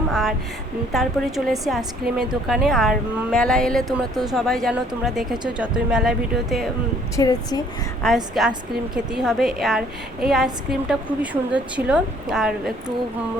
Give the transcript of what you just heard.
আর তারপরে চলে এসেছি আইসক্রিমের দোকানে। আর মেলায় এলে তোমরা তো সবাই জানো, তোমরা দেখেছো যতই মেলায় ভিডিওতে ছেড়েছি, আইসক্রিম খেতেই হবে। আর এই আইসক্রিমটা খুবই সুন্দর ছিল, আর একটু।